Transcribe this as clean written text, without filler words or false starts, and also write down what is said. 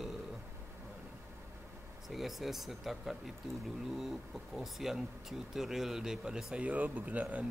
Saya rasa setakat itu dulu perkongsian tutorial daripada saya berkenaan.